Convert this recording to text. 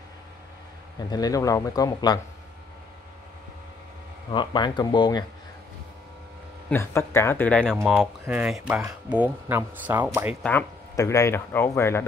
Hàng thanh lý lâu lâu mới có một lần. Đó, bán combo nha. Nè, tất cả từ đây là 1 2 3 4 5 6 7 8. Từ đây nè, đổ về là.